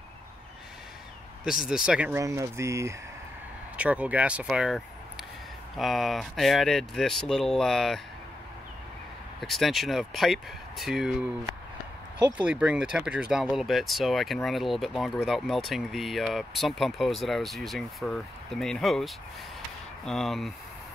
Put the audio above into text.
This is the second run of the charcoal gasifier. I added this little extension of pipe to hopefully bring the temperatures down a little bit so I can run it a little bit longer without melting the sump pump hose that I was using for the main hose.